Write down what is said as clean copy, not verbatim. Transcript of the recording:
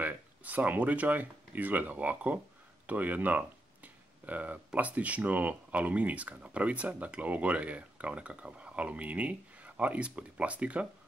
Sam uređaj izgleda ovako, to je jedna plastično-aluminijska napravica, dakle ovo gore je kao nekakav aluminij, a ispod je plastika.